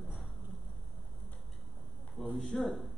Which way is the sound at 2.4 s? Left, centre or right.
Centre.